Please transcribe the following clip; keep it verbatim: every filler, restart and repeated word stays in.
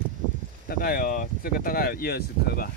大概有这个大概有一二十颗吧。